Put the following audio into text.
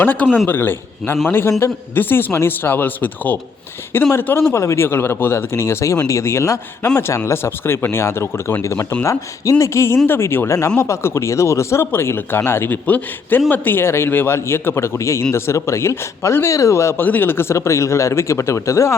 வணக்கம் நண்பர்களே, நான் Manikandan. This is Mani's travels with hope. இது மாதிரி தொடர்ந்து பல வீடியோக்கள் வரப்போகுது. அதுக்கு நீங்கள் செய்ய வேண்டியது எல்லாம் நம்ம சேனலை சப்ஸ்கிரைப் பண்ணி ஆதரவு கொடுக்க வேண்டியது மட்டும்தான். இன்றைக்கி இந்த வீடியோவில் நம்ம பார்க்கக்கூடியது ஒரு சிறப்பு ரயிலுக்கான அறிவிப்பு. தென்மத்திய ரயில்வேவால் இயக்கப்படக்கூடிய இந்த சிறப்பு ரயில் பல்வேறு பகுதிகளுக்கு சிறப்பு ரயில்கள் அறிவிக்கப்பட்டு விட்டது.